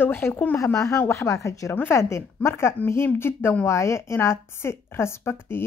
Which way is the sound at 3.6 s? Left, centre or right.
Left.